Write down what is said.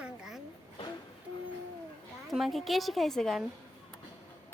গান। তোমাকে কে শিখাইছে গান?